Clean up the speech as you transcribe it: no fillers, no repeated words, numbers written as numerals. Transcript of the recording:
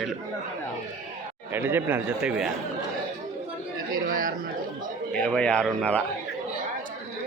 ఎట్లా చెప్పినారు జత ఇవి? 26.5.